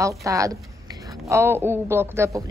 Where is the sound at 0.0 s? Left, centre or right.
Centre.